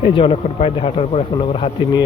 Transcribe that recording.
এই যে অনেকক্ষণ পায়ে হাঁটার পর এখন আবার হাতি নিয়ে।